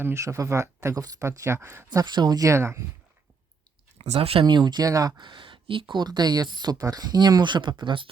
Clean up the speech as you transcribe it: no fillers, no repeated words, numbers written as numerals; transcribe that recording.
Mi szefowa tego wsparcia zawsze udziela. Zawsze mi udziela i kurde, jest super. I nie muszę po prostu.